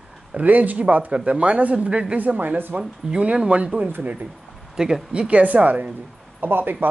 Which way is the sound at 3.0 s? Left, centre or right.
Right.